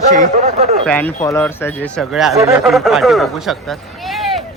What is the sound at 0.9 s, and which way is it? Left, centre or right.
Speech, centre.